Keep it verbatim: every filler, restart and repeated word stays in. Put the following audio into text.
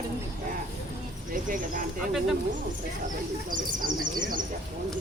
రేపే కదా అంటే ఊరు ప్రసాదం ఇంట్లో పెడతాను. ఫోన్.